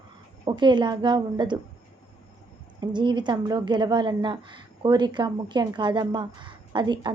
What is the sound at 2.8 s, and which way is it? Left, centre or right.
A woman's voice, centre.